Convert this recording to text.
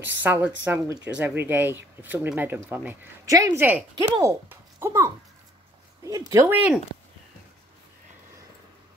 Salad sandwiches every day if somebody made them for me. Jamesy, give up. Come on. What are you doing?